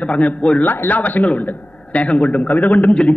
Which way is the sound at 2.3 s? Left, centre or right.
Left.